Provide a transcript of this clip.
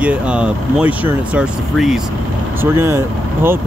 Get moisture and it starts to freeze. So we're gonna hope